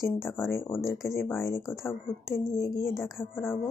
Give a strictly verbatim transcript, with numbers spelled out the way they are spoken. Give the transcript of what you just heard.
চিন্তা করে ওদেরকে যে বাইরে কোথাও ঘুরতে নিয়ে গিয়ে দেখা করাবো।